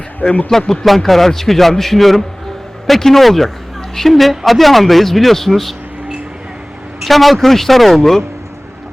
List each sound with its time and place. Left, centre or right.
0.2 s a man's voice: left
0.7 s speech: centre
7.0 s speech: centre